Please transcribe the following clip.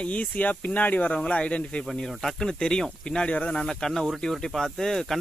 ஈஸியாக பின்னாடி வரவங்கள ஐடென்டிஃபை பண்ணிடும், டக்குன்னு தெரியும். பின்னாடி வரதை நல்லா கண்ணை உருட்டி உருட்டி பார்த்து.